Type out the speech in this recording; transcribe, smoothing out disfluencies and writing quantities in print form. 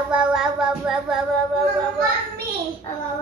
Mommy.